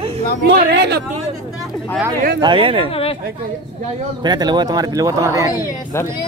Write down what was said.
Morena, tú. Allá viene. Ahí viene. Espérate, le voy a tomar bien aquí. Dale.